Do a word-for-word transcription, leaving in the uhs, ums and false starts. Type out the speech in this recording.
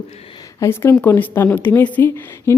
Ice cream కొనిస్తాను, తినేసి.